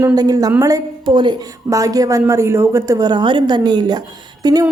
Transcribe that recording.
ഉണ്ടെങ്കിൽ നമ്മളെപ്പോലെ ഭാഗ്യവാന്മാർ ഈ ലോകത്ത് വേറെ ആരും തന്നെയില്ല. പിന്നെ.